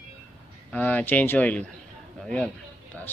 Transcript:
Change oil. So, yun. Tapos